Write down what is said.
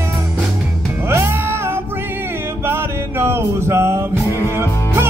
Everybody knows I'm here. Come